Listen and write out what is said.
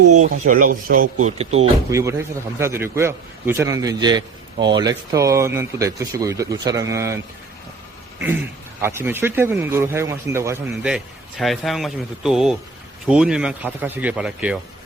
또 다시 연락을 주셔갖고 이렇게 또 구입을 해주셔서 감사드리고요. 이 차량도 이제 렉스턴은 또 냅두시고 이 차량은 아침에 출퇴근 용도로 사용하신다고 하셨는데 잘 사용하시면서 또 좋은 일만 가득하시길 바랄게요.